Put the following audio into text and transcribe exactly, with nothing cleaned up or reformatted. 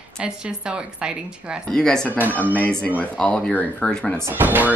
It's just so exciting to us. You guys have been amazing with all of your encouragement and support.